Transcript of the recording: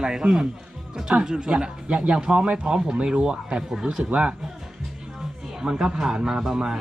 อะไรเขาก็ชุมชนอะ อย่างพร้อมไม่พร้อมผมไม่รู้อะแต่ผมรู้สึกว่า มันก็ผ่านมาประมาณ